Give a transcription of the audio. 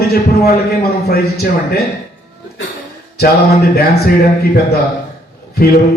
చెప్పిన వాళ్ళకి మనం ప్రైజ్ ఇచ్చామంటే చాలా మంది డ్యాన్స్ చేయడానికి పెద్ద ఫీల్.